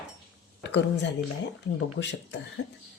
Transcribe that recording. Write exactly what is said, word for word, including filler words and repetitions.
करून झालेला आहे, आपण बघू शकता आहात.